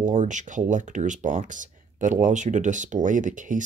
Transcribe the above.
Large collector's box that allows you to display the case.